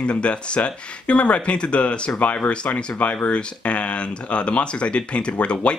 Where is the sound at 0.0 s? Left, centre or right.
Left.